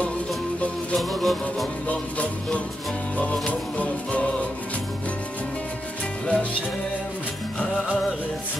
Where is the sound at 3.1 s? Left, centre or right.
Centre.